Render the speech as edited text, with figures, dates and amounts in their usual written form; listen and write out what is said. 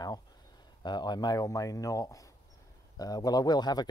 I may or may not, well, I will have a